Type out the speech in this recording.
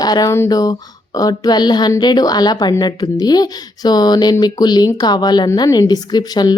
Around 1200 అలా పడినట్టుంది. So నేను మీకు లింక్ కావాలన్నా నేను డిస్క్రిప్షన్లో.